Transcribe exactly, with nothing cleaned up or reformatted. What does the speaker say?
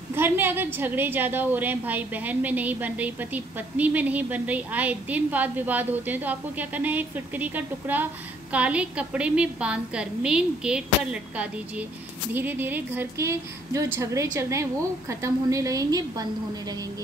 घर में अगर झगड़े ज़्यादा हो रहे हैं, भाई बहन में नहीं बन रही, पति पत्नी में नहीं बन रही, आए दिन वाद विवाद होते हैं, तो आपको क्या करना है, एक फिटकरी का टुकड़ा काले कपड़े में बांधकर मेन गेट पर लटका दीजिए। धीरे धीरे घर के जो झगड़े चल रहे हैं वो ख़त्म होने लगेंगे, बंद होने लगेंगे।